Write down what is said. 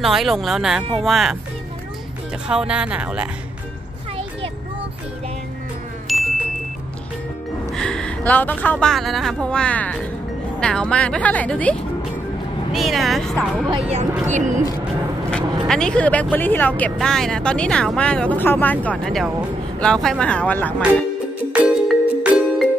น้อยลงแล้วนะ เพราะว่า จะเข้าหน้าหนาวแหละ ใครเก็บลูกสีแดงมา เราต้องเข้าบ้านแล้วนะคะ เพราะว่า หนาวมากได้เท่าไหร่ดูดิ นี่นะ เสาพยายามกิน อันนี้คือแบล็คเบอร์รี่ที่เราเก็บได้นะ ตอนนี้หนาวมากเราต้องเข้าบ้านก่อนนะ เดี๋ยวเราค่อยมาหาวันหลังใหม่